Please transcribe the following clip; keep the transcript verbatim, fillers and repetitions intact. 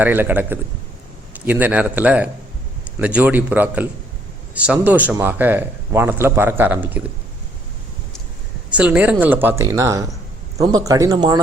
தரையில் கிடக்குது. இந்த நேரத்தில் இந்த ஜோடி புறாக்கள் சந்தோஷமாக வானத்தில் பறக்க ஆரம்பிக்குது. சில நேரங்களில் பார்த்தீங்கன்னா ரொம்ப கடினமான.